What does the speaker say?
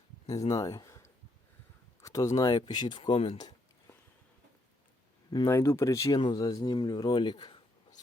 Не знаю. Хто знає, пишіть в комент. Найду причину, зазнімлю ролик.